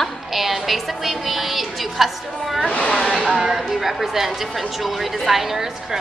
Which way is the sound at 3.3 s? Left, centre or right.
Centre.